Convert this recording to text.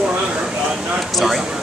Sorry?